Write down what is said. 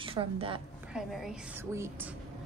From that primary suite.